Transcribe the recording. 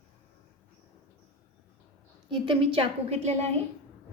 इथं मी चाकू घेतलेला आहे.